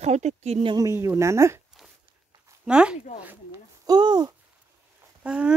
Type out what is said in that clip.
เขาจะกินยังมีอยู่นะ นะ เออ ป้า